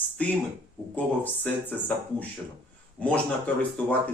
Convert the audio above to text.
З тими, у кого все це запущено. Можна користуватися.